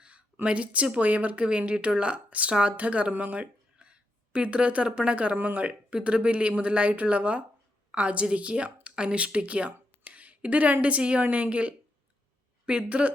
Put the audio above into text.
മരിച്ചു പോയവർക്ക് വേണ്ടിയിട്ടുള്ള ശ്രാദ്ധകർമ്മങ്ങൾ, പിതൃതർപ്പണ കർമ്മങ്ങൾ, പിതൃബലി മുതലായിട്ടുള്ളവ ആചരിക്കുക, അനുഷ്ഠിക്കുക. ഇത് രണ്ട് ചെയ്യുകയാണെങ്കിൽ പിതൃ